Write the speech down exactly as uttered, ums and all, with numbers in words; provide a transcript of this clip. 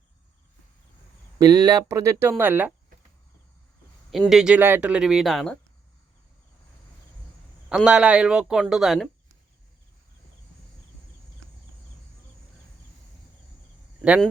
Villa പ്രൊജക്റ്റൊന്നുമല്ല, ഇൻഡിവിജ്വലായിട്ടുള്ളൊരു വീടാണ്. എന്നാൽ അയൽവക്കം ഉണ്ട് താനും. രണ്ട്.